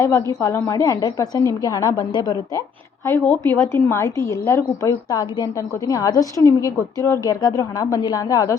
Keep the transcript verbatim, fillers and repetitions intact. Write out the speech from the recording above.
ಕಡ್ಡಾಯವಾಗಿ ಫಾಲೋ ಮಾಡಿ, hundred percent ನಿಮಗೆ ಹಣ ಬಂದೇ ಬರುತ್ತೆ. I hope ಇವತ್ತಿನ ಮಾಹಿತಿ ಎಲ್ಲರಿಗೂ ಉಪಯುಕ್ತ ಆಗಿದೆ ಅಂತ ಅನ್ಕೋತೀನಿ. ಆದಷ್ಟು ನಿಮಗೆ ಗೊತ್ತಿರೋರ್ಗೆ ಯಾರಿಗಾದ್ರೂ ಹಣ ಬಂದಿಲ್ಲ ಅಂದರೆ ಆದಷ್ಟು.